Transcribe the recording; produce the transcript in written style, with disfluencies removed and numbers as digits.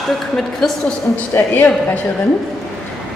Stück mit Christus und der Ehebrecherin.